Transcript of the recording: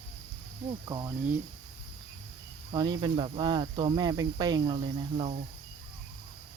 โอ้กอนี้เป็นแบบว่าตัวแม่เป้งๆเราเลยนะ เรา